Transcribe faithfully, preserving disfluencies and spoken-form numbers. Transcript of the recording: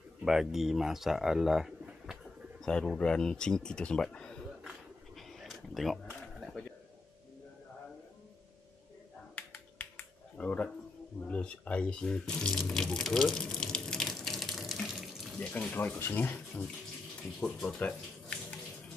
Bagi masalah saluran sinki tu sempat. Tengok. Alright, bila air sinki dibuka, dia akan keluar ikut sini, ikut floor trap.